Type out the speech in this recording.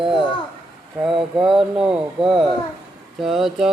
ઘ ઘ નો ઘ, ચ ચ.